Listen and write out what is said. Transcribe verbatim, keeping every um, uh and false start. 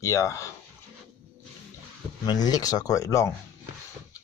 Yeah, my legs are quite long.